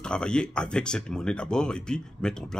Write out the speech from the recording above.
Travailler avec cette monnaie d'abord et puis mettre en place.